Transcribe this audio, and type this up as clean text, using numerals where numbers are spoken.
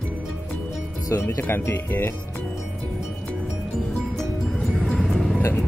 ศูนย์วิชาการ PS ถึง